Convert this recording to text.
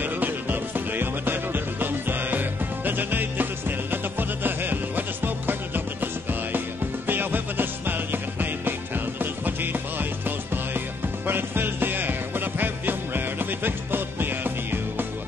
There's a nice little still at the foot of the hill where the smoke curtains up to the sky. Be a whiff of the smell, you can plainly tell that there's poitín boys close by. Where it fills the air with a perfume rare to be twixt both me and you.